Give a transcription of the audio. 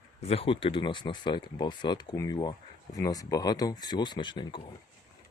Заходьте до нас на сайт balsad.com.ua. В нас багато всього смачненького.